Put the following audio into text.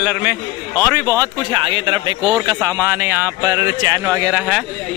Colour में। और भी बहुत कुछ है आगे तरफ, डेकोर का सामान है, यहाँ पर चैन वगैरह है।